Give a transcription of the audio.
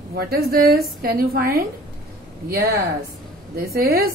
What is this? Can you find? Yes, this is